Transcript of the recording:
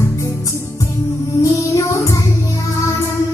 പെണ്ണിനു കല്യാണം.